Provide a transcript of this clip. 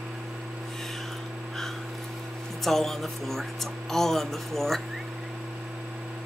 It's all on the floor. It's all on the floor.